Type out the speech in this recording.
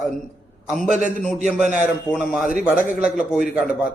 50லேருந்து 150,000 போன மாதிரி வடக்கு கிழக்குல போயிருக்காண்டு.